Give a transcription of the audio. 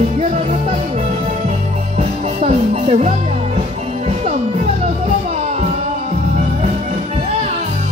Tierra natal, Santa Eulalia, San Pedro Soloma.